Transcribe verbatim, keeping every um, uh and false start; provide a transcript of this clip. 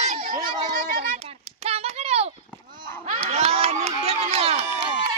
तांबाकडे हो. या, नीट देख ना.